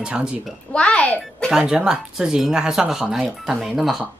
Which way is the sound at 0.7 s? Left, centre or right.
Left.